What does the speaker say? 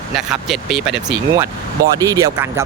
นะครับ 7 ปี 84 งวด body เดียวกันครับ